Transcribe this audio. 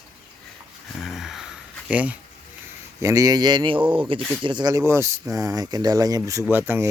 Nah, oke. Yang di Jaya ini oh kecil-kecil sekali bos. Nah, kendalanya busuk batang ya.